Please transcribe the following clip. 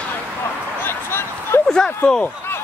What was that for?